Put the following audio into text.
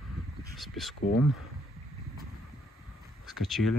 С песком, с качелями.